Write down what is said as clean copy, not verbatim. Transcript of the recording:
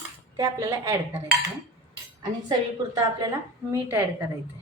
ते आपल्याला ॲड करायचं आहे आणि चवीपुरतं आपल्याला मीठ ॲड करायचं आहे.